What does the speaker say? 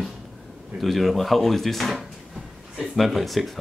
201. How old is this? 9.6.